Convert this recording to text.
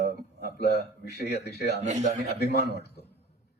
आपला विषयी अतिशय आनंद आणि अभिमान वाटतो.